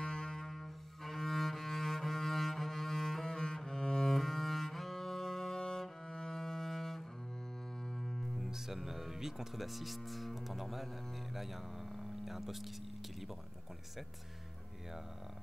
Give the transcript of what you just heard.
Nous sommes 8 contrebassistes en temps normal, mais là il y a un poste qui est libre, donc on est 7. Et